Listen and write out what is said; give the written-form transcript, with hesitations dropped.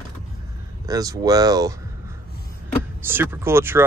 as well. Super cool truck.